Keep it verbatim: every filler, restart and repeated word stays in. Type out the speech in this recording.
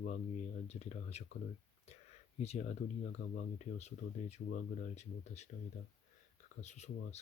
왕위에 앉으리라 하셨거늘 이제 아도니야가 왕이 되었어도 내 주 왕은 알지 못하시나이다. 그가 수소와.